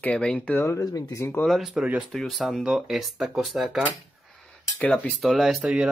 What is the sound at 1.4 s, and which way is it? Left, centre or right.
Speech, centre.